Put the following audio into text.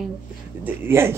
Yeah.